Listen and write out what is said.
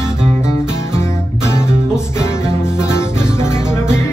Dos caminos son los que están en la vida.